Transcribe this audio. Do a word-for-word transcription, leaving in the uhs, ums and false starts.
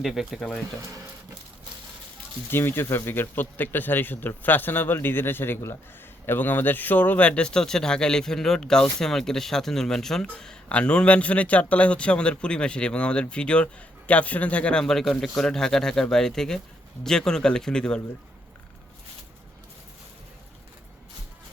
Type একটা colour এটা, Jimmy Choo ফ্যাব্রিকের প্রত্যেকটা শাড়ি সুন্দর, ফ্যাশনেবল ডিজাইনের শাড়িগুলো। এবং আমাদের শোরুম অ্যাড্রেসটা হচ্ছে ঢাকা এলিফেন্ট রোড, গাউসিয়া মার্কেটের সাথে নূর ম্যানশন। আর নূর ম্যানশনের চারতলায় হচ্ছে আমাদের পূর্ণিমা শাড়ি। এবং আমাদের ভিডিওর ক্যাপশনে থাকা নাম্বারে কন্ট্যাক্ট করে ঢাকা, ঢাকার বাইরে থেকে যে কোনো কালেকশন নিতে পারবে।